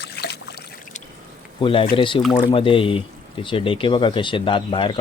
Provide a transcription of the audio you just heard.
फुल aggressive मोडमध्ये ही. तिचे डेके बघा कसे दात बाहेर.